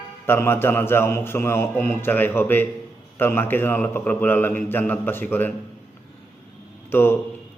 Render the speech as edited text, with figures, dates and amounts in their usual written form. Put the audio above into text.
তার মা জানাজা অমুক সময় অমুক জায়গায় হবে, তার মাকে যেন আল্লাহ পাক রব্বুল আলামিন জান্নাতবাসী করেন। তো।